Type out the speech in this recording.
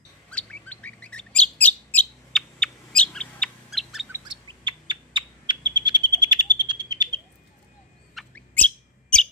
(no speech)